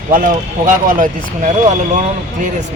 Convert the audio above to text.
వాళ్ళ పొగాకు వాళ్ళు తీసుకున్నారు, వాళ్ళు లోన్ క్లియర్ చేసుకున్నారు.